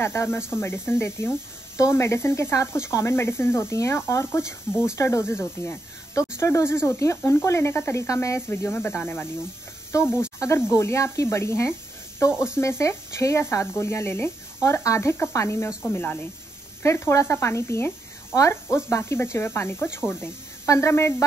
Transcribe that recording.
आता है और मैं उसको मेडिसिन देती हूँ। तो मेडिसिन के साथ कुछ कॉमन मेडिसिन होती हैं और कुछ बूस्टर डोजेज होती हैं। तो बूस्टर डोजेज होती हैं, उनको लेने का तरीका मैं इस वीडियो में बताने वाली हूँ। तो अगर गोलियां आपकी बड़ी हैं तो उसमें से 6 या 7 गोलियां ले लें और आधे कप पानी में उसको मिला लें। फिर थोड़ा सा पानी पिएं और उस बाकी बचे हुए पानी को छोड़ दें। 15 मिनट बाद।